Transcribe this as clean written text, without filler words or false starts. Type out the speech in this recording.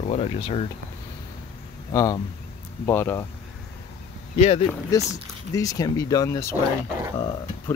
What I just heard. Yeah, these can be done this way.